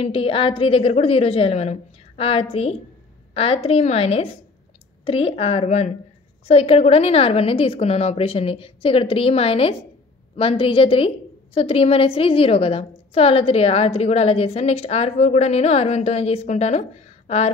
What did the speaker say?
ఏంటి R3 దగ్గర కూడా 0 చేయాలి మనం. R3 minus 3 R1. So ఇక్కడ కూడా నేను R1 తీసుకున్నాను ఆపరేషన్ని. సో ఇక్కడ 3 మైనస్ 1 3 జా 3, సో 3 మైనస్ 3 0 కదా. సో అలా 3 R3 కూడా అలా చేస్తాను. నెక్స్ట్ R4 కూడా నేను R1తోనే చేసుకుంటాను.